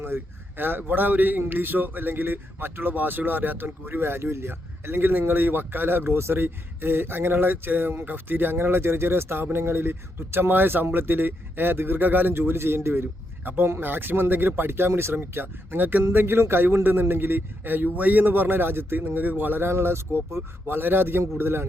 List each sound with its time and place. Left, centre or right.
0.0 s speech: right